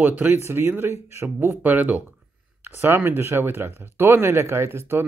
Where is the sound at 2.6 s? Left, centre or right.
Right.